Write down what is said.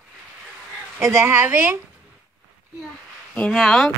Is it heavy? Yeah. You help?